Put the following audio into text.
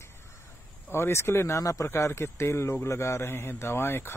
और इसके लिए नाना प्रकार के तेल लोग लगा रहे हैं, दवाएं खा।